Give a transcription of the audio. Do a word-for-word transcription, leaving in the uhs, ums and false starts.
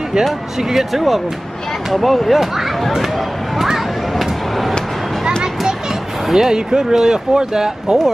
Yeah, she could get two of them. Yeah. Oh, both, yeah. What? What? Got my ticket? Yeah, you could really afford that. Or